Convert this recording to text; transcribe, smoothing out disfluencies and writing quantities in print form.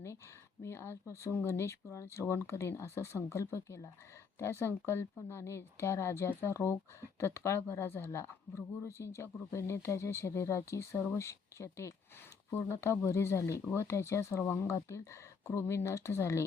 मी आजपासून गणेश पुराण श्रवण करीन असा संकल्प केला. त्या संकल्पनानेच त्या राजाचा रोग तत्काळ बरा झाला. भृगुऋषींच्या कृपेने त्याच्या शरीराची सर्व क्षते पूर्णतः बरी झाली व त्याच्या सर्वांगातील कृमी नष्ट झाले.